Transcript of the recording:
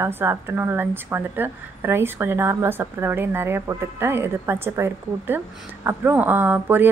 So afternoon லஞ்சுக்கு வந்துட்டு rice கொஞ்சம் நார்மலாக சாப்பிட்றத விட நிறையா போட்டுக்கிட்டேன். இது பச்சை பயிர் கூட்டு, அப்புறம் பொரியல்.